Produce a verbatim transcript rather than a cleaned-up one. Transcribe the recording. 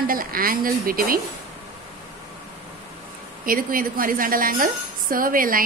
Angle between எதுக்கும் எதுக்கும் horizontal angle survey line.